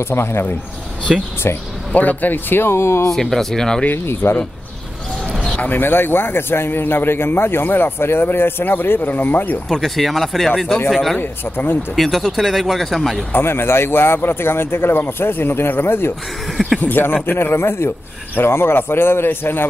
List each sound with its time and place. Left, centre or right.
0.0 s a man's voice: left
1.1 s speech: centre
2.0 s speech: left
2.8 s speech: left
3.2 s speech: centre
3.9 s a man's voice: left
5.6 s a man's voice: left
9.7 s speech: centre
11.1 s a man's voice: left
11.9 s speech: centre
13.3 s a man's voice: left
16.5 s speech: centre
16.8 s a man's voice: left